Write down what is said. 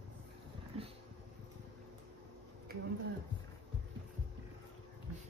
¿Qué onda?